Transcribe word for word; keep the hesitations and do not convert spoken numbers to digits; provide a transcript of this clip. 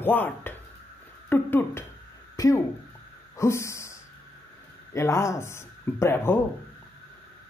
What? Tut tut, phew, hush, alas, bravo.